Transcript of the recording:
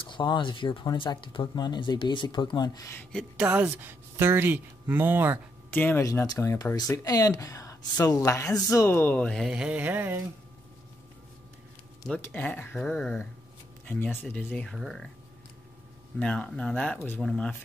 Claws, if your opponent's active Pokemon is a basic Pokemon, it does 30 more damage, and that's going up perfect sleep. And Salazzle! Hey, hey, hey. Look at her. And yes, it is a her. Now that was one of my